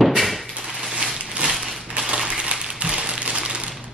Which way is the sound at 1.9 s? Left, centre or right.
Centre.